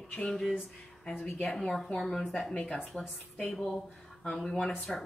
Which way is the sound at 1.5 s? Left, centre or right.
Centre.